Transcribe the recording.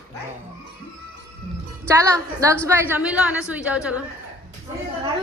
ચાલો દક્ષભાઈ, જમી લો અને સુઈ જાઓ. ચલો.